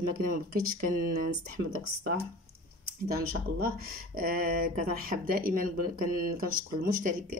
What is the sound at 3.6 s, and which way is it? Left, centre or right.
Speech, right.